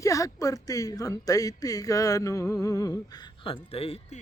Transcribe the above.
ಯಾಕೆ ಬರ್ತಿ ಅಂತೈತಿಗಾನು ಅಂತೈತಿ.